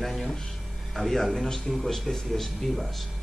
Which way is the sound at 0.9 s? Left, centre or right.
Centre.